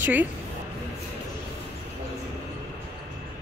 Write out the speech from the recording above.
Tree.